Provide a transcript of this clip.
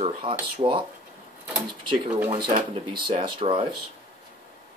Hot swap. These particular ones happen to be SAS drives.